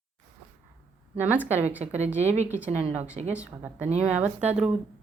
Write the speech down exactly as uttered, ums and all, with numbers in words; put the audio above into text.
ನಮಸ್ಕಾರ ವೀಕ್ಷಕರೇ, J B kitchen and ವ್ಲಾಗ್ಸಿಗೆ ಸ್ವಾಗತ. ನೀವು ಯಾವತ್ತಾದರೂ.